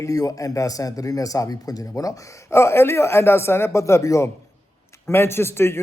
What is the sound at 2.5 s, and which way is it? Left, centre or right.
Speech, left.